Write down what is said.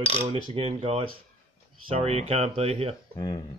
Doing this again, guys. Sorry you can't be here.